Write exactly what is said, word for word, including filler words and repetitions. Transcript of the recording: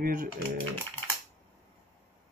Bir e,